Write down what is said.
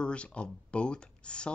Of both